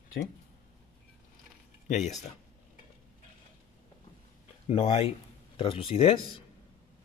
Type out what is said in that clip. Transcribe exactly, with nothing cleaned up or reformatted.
¿Sí? Y ahí está. No hay traslucidez.